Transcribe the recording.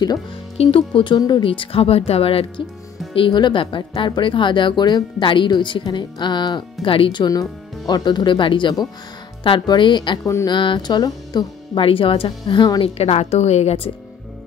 কিন্তু প্রচণ্ড রিচ খাবার দাবার আর কি, এই হলো ব্যাপার। তারপরে খাওয়া দাওয়া করে দাঁড়িয়ে রয়েছি এখানে গাড়ির জন্য, অটো ধরে বাড়ি যাব। তারপরে এখন চলো তো বাড়ি যাওয়া যাক, অনেকটা রাতও হয়ে গেছে।